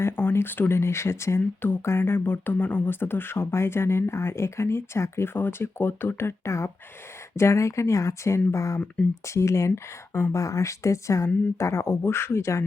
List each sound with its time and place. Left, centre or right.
0.0 s speech: left
10.3 s speech: left